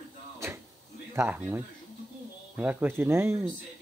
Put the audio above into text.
Tá ruim. Não vai curtir nem.